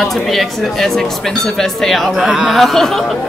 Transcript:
Not to be as expensive as they are right now.